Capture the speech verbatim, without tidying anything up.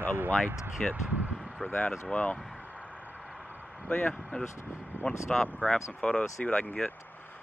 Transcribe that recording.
A light kit for that as well. But yeah, I just want to stop, grab some photos, see what I can get.